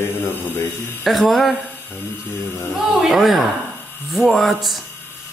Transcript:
Even ook nog een beetje. Echt waar? Ja, niet hier, maar... Oh ja. Oh ja. What?